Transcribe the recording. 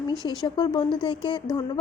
আমি সেই সকল বন্ধুদেরকে ধন্যবাদ।